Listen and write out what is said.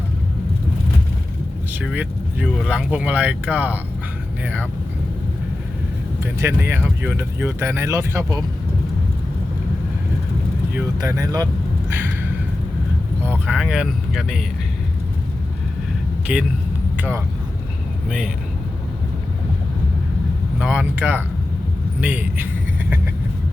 ชีวิตอยู่หลังพวงมาลัยก็เนี่ยครับ เป็นเช่นนี้ครับอยู่แต่ในรถครับผม อยู่แต่ในรถ ออกหาเงินกันนี่ กินก็นี่ นอนก็นี่